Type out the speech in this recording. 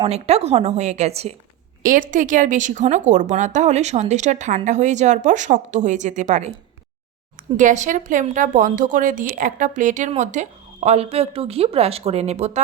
অনেকটা ঘন হয়ে গেছে। এর থেকে আর বেশি ঘন করব না, তাহলে সন্দেশটা ঠান্ডা হয়ে যাওয়ার পর শক্ত হয়ে যেতে পারে। গ্যাসের ফ্লেমটা বন্ধ করে দিয়ে একটা প্লেটের মধ্যে অল্প একটু ঘি ব্রাশ করে নেব।